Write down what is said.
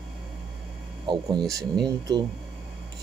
Ao conhecimento.